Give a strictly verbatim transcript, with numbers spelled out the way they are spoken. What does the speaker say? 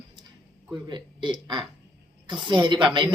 คุยไปเอะอะ กาแฟดีกว่าไหม